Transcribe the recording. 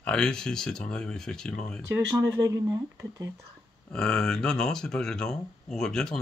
Ah oui, si, c'est ton œil, oui, effectivement. Oui. Tu veux que j'enlève les lunettes, peut-être? Non, non, c'est pas gênant. On voit bien ton